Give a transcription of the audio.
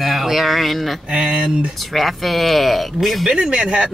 Now. We are in traffic. We've been in Manhattan.